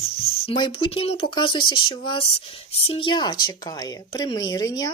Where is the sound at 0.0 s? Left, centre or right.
Left.